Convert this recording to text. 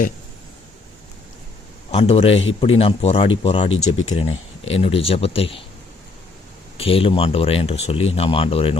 ஆண்டவரே, இப்படி நான் போராடி போராடி ஜெபிக்கிறேனே, என்னுடைய ஜெபத்தை கேளும் ஆண்டவரே என்று சொல்லி நாம் ஆண்டவரை.